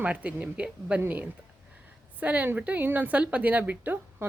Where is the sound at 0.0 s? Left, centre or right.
Centre.